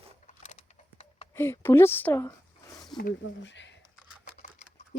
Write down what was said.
Пуля застряла. Випав вже.